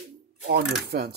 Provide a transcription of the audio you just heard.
on your fence.